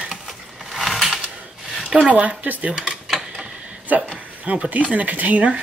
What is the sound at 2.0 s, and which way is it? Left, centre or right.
Speech, right.